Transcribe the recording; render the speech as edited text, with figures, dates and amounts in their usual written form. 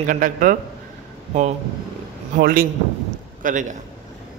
Conductor holding करेगा।